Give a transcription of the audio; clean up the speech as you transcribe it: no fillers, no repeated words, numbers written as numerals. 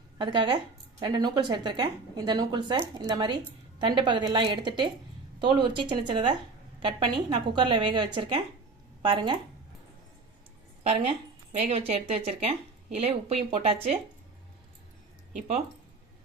அதுக்காக 2 நூக்கல்ஸ் எடுத்திருக்கேன். இந்த நூக்கல்ஸை இந்த மாதிரி தண்டு பகுதியெல்லாம் எடுத்துகிட்டு தோல் உரித்து சின்ன சின்னதாக கட் பண்ணி நான் குக்கரில் வேக வச்சுருக்கேன். பாருங்கள், வேக வச்சு எடுத்து வச்சுருக்கேன். இதிலே உப்பையும் போட்டாச்சு. இப்போது